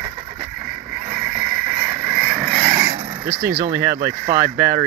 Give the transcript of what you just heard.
This thing's only had like 5 battery